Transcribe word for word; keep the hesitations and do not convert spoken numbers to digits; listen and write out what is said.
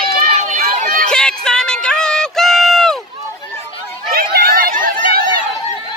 Kick, Simon, go, go!